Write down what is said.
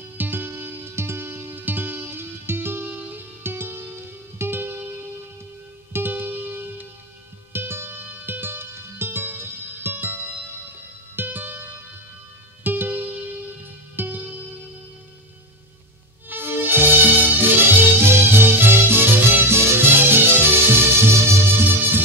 (no speech)